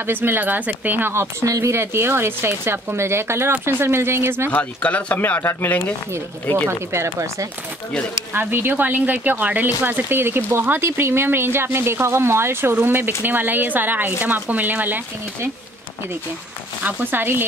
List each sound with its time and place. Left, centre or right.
0.0 s speech: right
4.5 s speech: centre
6.9 s speech: right
8.3 s speech: right
16.8 s speech: right